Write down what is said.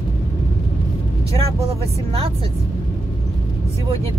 Вчера было 18, сегодня.